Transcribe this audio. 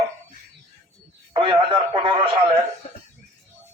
2015 সালের।